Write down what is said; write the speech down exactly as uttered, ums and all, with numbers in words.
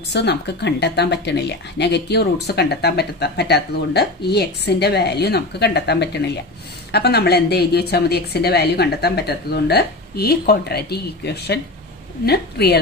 നമുക്ക് കണ്ടെത്താൻ പറ്റണില്ല. നെഗറ്റീവ് റൂട്ട്സ് കണ്ടെത്താൻ പറ്റാ പറ്റാത്തത് കൊണ്ട് ഈ എക്സിന്റെ വാല്യൂ നമുക്ക് കണ്ടെത്താൻ പറ്റണില്ല. അപ്പം നമ്മൾ എന്ത് എഴുതി വെച്ചാൽ മതി? എക്സിന്റെ വാല്യൂ കണ്ടെത്താൻ പറ്റാത്തത് കൊണ്ട് ഈ ക്വാഡ്രാറ്റിക് ഇക്വേഷന് റിയൽ.